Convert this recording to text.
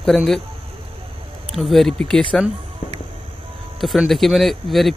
करेंगे वेरिफिकेशन। तो फ्रेंड देखिए मैंने